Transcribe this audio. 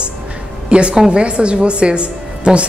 E as conversas de vocês vão ser